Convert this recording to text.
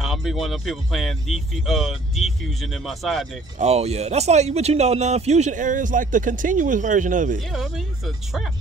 I'm be one of the people playing Defusion in my side deck. Oh yeah, that's like, but you know, non-fusion area is like the continuous version of it. Yeah, I mean it's a trap.